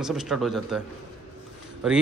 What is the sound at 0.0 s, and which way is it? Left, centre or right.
Speech, centre.